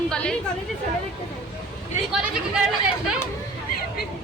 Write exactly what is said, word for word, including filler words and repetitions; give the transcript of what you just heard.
College? কলেজে ছেলে দেখতে যাই। তুই কলেজে কি কারণে যাস রে?